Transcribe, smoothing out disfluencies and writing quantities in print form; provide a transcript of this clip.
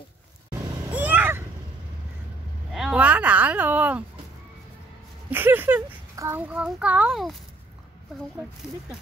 Quá đã luôn. Con.